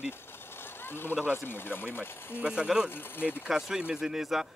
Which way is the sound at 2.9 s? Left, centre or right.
Left.